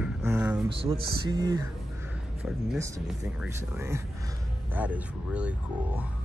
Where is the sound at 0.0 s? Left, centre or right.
Centre.